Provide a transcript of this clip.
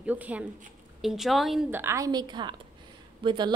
You can enjoy the eye makeup with the.